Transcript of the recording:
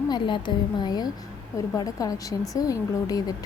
അല്ലാത്തവയുമായ ഒരുപാട് collections include ചെയ്തിട്ടുണ്ട്.